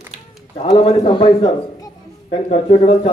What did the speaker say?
చాలా మంది సంపాదిస్తారు, కానీ ఖర్చు పెట్టడం చాలా.